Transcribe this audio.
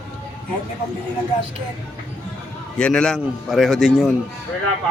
Kahit may pambili ng gasket. Yan na lang, pareho din yun.